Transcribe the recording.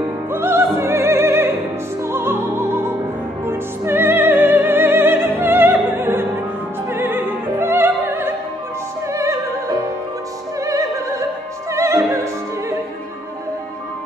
Wo sie im Staub und Spinnweben, Spinnweben und Stille und Stille, Stille, Stille.